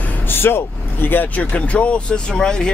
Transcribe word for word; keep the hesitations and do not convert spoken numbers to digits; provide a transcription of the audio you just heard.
So you got your control system right here.